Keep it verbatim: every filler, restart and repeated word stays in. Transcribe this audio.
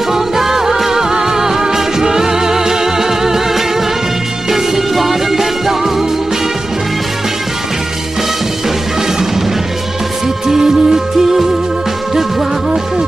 Grande âge, que c'est toi le perdant. C'est inutile de boire un peu.